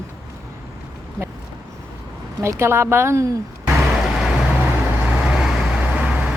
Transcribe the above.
May kalaban.